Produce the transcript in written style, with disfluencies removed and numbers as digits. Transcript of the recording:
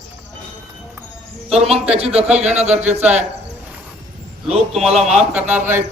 तर मग त्याची दखल घेणं गरजेचं आहे. लोक तुम्हाला माफ करणार नाहीत.